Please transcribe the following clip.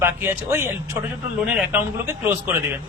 বাকি আছে, ওই ছোট ছোট লোনের অ্যাকাউন্টগুলোকে ক্লোজ করে দিবেন।